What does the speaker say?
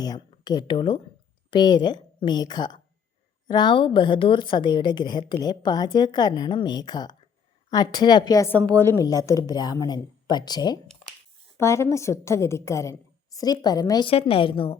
കേട്ടോളൂ. പേര് മേഘ. റാവു ബഹദൂർ സദയുടെ ഗൃഹത്തിലെ പാചകക്കാരനാണ് മേഘ. അക്ഷരാഭ്യാസം പോലും ഇല്ലാത്തൊരു ബ്രാഹ്മണൻ, പക്ഷേ പരമശുദ്ധഗതിക്കാരൻ. ശ്രീ പരമേശ്വരനായിരുന്നു.